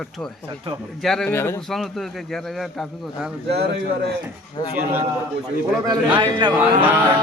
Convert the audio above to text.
છઠ્ઠો. જ્યાં રવિવારે પૂછવાનું હતું કે જ્યાં રવિવારે ટ્રાફિક વધારે. બોલો.